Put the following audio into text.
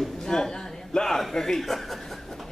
שמאל. לאט, חכי.